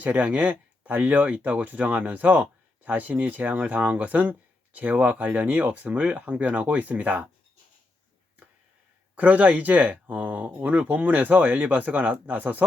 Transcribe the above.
재량에 달려 있다고 주장하면서 자신이 재앙을 당한 것은 죄와 관련이 없음을 항변하고 있습니다. 그러자 이제 오늘 본문에서 엘리바스가 나서서